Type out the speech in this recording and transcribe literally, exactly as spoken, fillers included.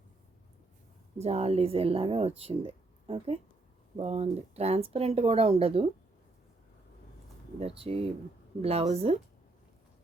జాల్ డిజైన్ లాగా వచ్చింది. ఓకే, బాగుంది. ట్రాన్స్పరెంట్ కూడా ఉండదు. ఇది వచ్చి బ్లౌజ్.